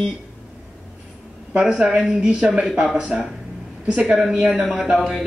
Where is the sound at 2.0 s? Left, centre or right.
Centre.